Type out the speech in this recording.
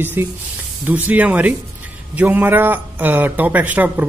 थी। दूसरी है हमारी जो हमारा टॉप एक्स्ट्रा।